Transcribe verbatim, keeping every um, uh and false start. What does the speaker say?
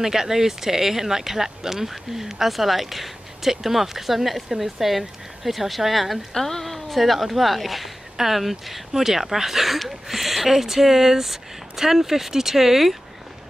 Gonna get those two and like collect them mm. as I like tick them off, because I'm next going to stay in Hotel Cheyenne. Oh. So that would work. Yeah. Um, I'm already out of breath. It is ten fifty-two.